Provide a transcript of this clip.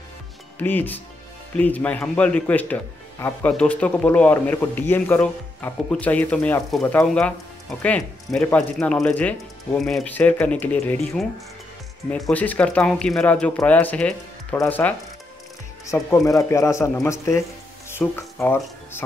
Please please my humble request, आपका दोस्तों को बोलो और मेरे को DM करो, आपको कुछ चाहिए तो मैं आपको बताऊंगा। ओके, मेरे पास जितना नॉलेज है वो मैं शेयर करने के लिए रेडी हूँ। मैं कोशिश करता हूँ कि मेरा जो प्रयास है थोड़ा सा, सबको मेरा प्यारा सा नमस्ते, सुख और।